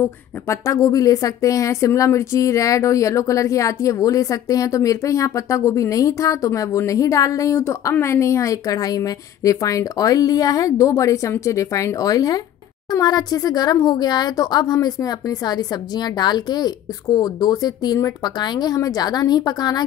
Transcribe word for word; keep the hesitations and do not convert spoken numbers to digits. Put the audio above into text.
पत्ता गोभी ले सकते हैं, शिमला मिर्ची रेड और येलो कलर की आती है वो ले सकते हैं। तो मेरे पे यहाँ पत्ता गोभी नहीं था तो मैं वो नहीं डाल रही हूँ। तो अब मैंने यहाँ एक कढ़ाई में रिफाइंड ऑयल लिया है, दो बड़े चमचे रिफाइंड ऑयल है। हमारा अच्छे से गर्म हो गया है। तो अब हम इसमें अपनी सारी सब्जियां डाल के इसको दो से तीन मिनट पकाएंगे। हमें ज़्यादा नहीं पकाना है।